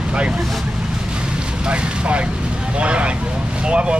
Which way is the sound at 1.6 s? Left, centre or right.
Right.